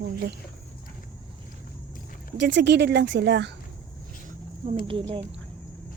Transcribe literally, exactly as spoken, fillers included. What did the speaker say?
Huli. Diyan sa gilid lang sila. Gumigilid.